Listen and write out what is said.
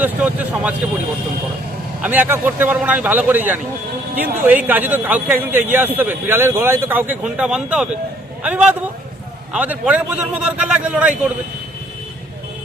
উদ্দেশ্য হচ্ছে সমাজকে পরিবর্তন করা। আমি একা করতে পারবো না, আমি ভালো করেই জানি, কিন্তু এই কাজে তো কাউকে একজনকে এগিয়ে আসতে হবে। বিড়ালের গলায় তো কাউকে ঘন্টা বাঁধতে হবে, আমি বাঁধবো। আমাদের পরের প্রজন্ম দরকার লাগলে লড়াই করবে।